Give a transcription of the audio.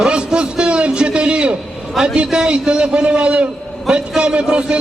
Розпустили вчителів, а дітей телефонували батьками, просили.